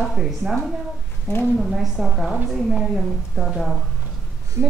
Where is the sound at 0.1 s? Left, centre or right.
Centre.